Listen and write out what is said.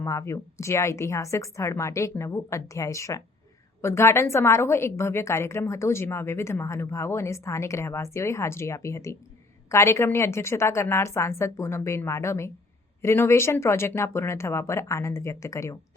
આવ્યું, જે આ ઐતિહાસિક સ્થળ માટે એક નવું અધ્યાય છે. ઉદ્ઘાટન સમારોહ એક ભવ્ય કાર્યક્રમ હતો, જેમાં વિવિધ મહાનુભાવો અને સ્થાનિક રહેવાસીઓએ હાજરી આપી હતી. કાર્યક્રમની અધ્યક્ષતા કરનાર સાંસદ પૂનમબેન માડમે રિનોવેશન પ્રોજેક્ટના પૂર્ણ થવા પર આનંદ વ્યક્ત કર્યો.